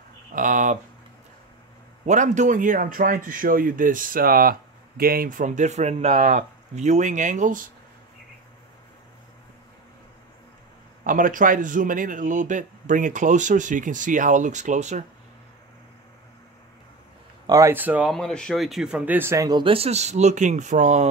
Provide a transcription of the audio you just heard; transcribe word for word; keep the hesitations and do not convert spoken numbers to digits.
Uh, what I'm doing here, I'm trying to show you this uh, game from different uh, viewing angles. I'm gonna try to zoom it in a little bit, bring it closer so you can see how it looks closer. All right, so I'm gonna show it to you from this angle. This is looking from